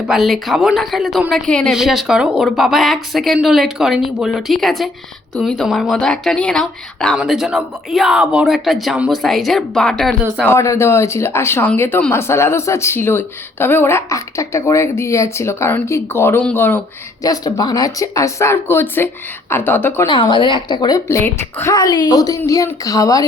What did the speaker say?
পারলে খাবো, না খাইলে তোমরা খেয়ে নেবে। বিশ্বাস করো, ওর বাবা এক সেকেন্ডও লেট করেনি, বললো ঠিক আছে তুমি তোমার মতো একটা নিয়ে নাও। আর আমাদের জন্য বড় একটা জাম্বো সাইজের বাটার দোসা অর্ডার দেওয়া হয়েছিল, আর সঙ্গে তো মশলা দোসা ছিলই। তবে ওরা একটা একটা করে দিয়ে যাচ্ছিলো, কারণ কি গরম গরম জাস্ট বানাচ্ছে আর সার্ভ করছে। আর ততক্ষণে আমাদের একটা করে প্লেট খালি। সাউথ ইন্ডিয়ান খাবার।